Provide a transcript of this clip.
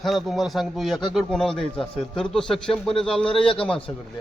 कारखाना तुम्हाला सांगतो, एकाकडे कोणाला द्यायचा असेल तर तो सक्षमपणे चालणाऱ्या एका माणसाकडे द्या.